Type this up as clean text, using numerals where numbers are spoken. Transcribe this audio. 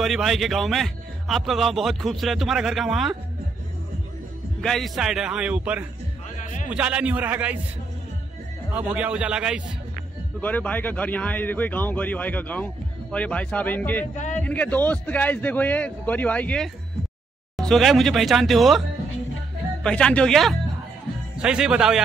गौरी भाई के गांव में। आपका गांव बहुत खूबसूरत है। तुम्हारा घर कहाँ वहाँ गाइस? इस साइड है। हाँ ये ऊपर उजाला नहीं हो रहा है गाइस, अब हो गया उजाला गाइस। तो गौरी भाई का घर यहाँ है, देखो ये गांव, गौरी भाई का गांव। और ये भाई साहब इनके दोस्त गाइस, देखो ये गौरी भाई के। सो गाइस मुझे पहचानते हो? पहचानते हो क्या? सही सही बताओ यार।